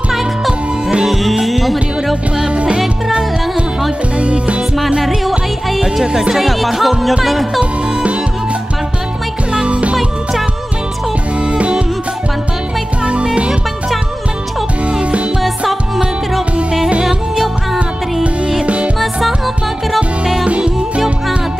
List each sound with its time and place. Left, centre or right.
0.5 s music: centre
1.0 s music: centre
2.5 s music: right
4.2 s music: right
6.3 s music: centre
9.5 s music: right
13.0 s music: right
15.0 s music: right
18.9 s music: centre
20.4 s music: right